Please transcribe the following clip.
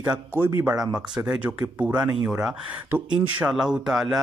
का कोई भी बड़ा मकसद है जो कि पूरा नहीं हो रहा, तो इंशाअल्लाह ताला।